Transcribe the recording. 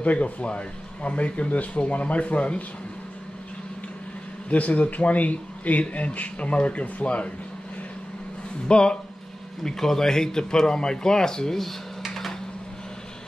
Bigger flag. I'm making this for one of my friends. This is a 28-inch American flag. But because I hate to put on my glasses,